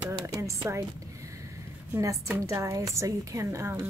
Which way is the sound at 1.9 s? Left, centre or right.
Right.